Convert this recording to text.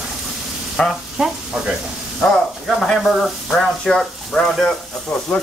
Huh? Okay. Okay. I got my hamburger, brown chuck, browned up. That's what it's looking.